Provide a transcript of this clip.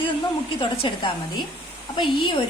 ഇതൊന്ന് മുക്കി തുടച്ചെടുത്താൽ മതി. അപ്പോൾ ഈ ഒരു